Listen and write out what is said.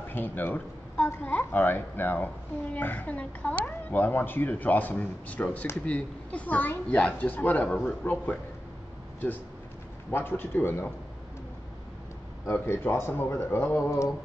Paint node. Okay. All right, now. You're just gonna color it? Well, I want you to draw some strokes. It could be just lines? Yeah, just whatever, real quick. Just watch what you're doing, though. Okay, draw some over there. Whoa, whoa, whoa.